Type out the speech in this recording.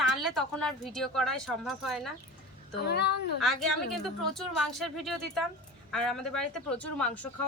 আনলে তখন আর ভিডিও করাই সম্ভব হয় না। তো আগে আমি কিন্তু প্রচুর মাংসের ভিডিও দিতাম, আর আমাদের বাড়িতে প্রচুর মাংস খাওয়া।